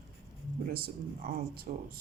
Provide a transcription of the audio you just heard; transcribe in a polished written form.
Burası bunun altı olsun.